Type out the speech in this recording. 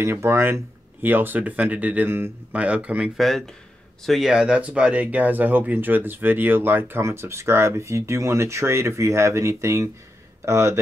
Daniel Bryan. He also defended it in my upcoming Fed. So yeah, that's about it, guys. I hope you enjoyed this video. Like, comment, subscribe. If you do want to trade, if you have anything that